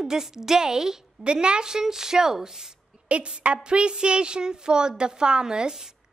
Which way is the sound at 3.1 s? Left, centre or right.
Right.